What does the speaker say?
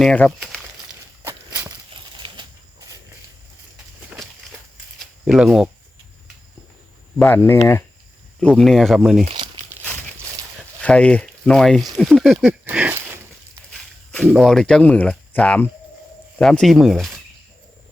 เนี่ยครับ เห็ดละโงก บ้านเนี่ย จุ่มเนี่ยครับมื้อนี้ ไข่น้อย ออกได้จักมื้อละ สามสี่มื้อละ